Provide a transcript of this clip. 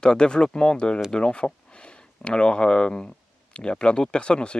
Un développement de l'enfant. Alors, il y a plein d'autres personnes aussi.